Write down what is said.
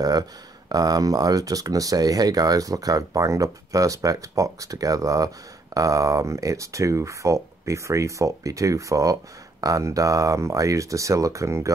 I was just going to say, hey guys, look, I've banged up a Perspex box together. It's 2 foot by 3 foot by 2 foot, and I used a silicone